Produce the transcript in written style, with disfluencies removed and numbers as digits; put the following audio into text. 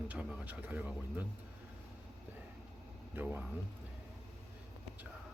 자마가 잘 달려가고 있는 여왕. 자.